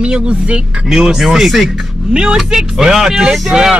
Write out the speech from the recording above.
Music. Music. Music. Music. Oh, yeah, music.